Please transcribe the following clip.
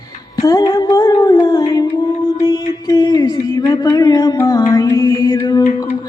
பரம்பொருளாய் உதித்து சிவபழமாயிருக்கும்.